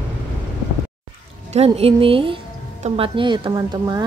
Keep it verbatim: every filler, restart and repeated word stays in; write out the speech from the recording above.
Dan ini tempatnya ya teman-teman.